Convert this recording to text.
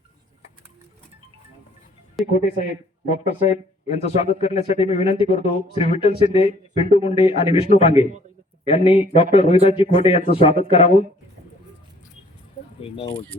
खोटे साहेब, डॉक्टर साहेब यांचं स्वागत करण्यासाठी मी विनंती करतो. श्री विठ्ठल शिंदे, पिंटू मुंडे आणि विष्णू भांगे यांनी डॉक्टर रोहिदासजी खोटे यांचं स्वागत करावं.